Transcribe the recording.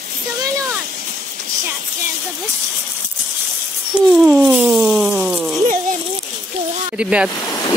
Самолет. Сейчас я запущу. Ребят,